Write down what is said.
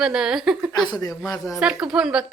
म्हणा. असं दे माझा. सारखं फोन बघ.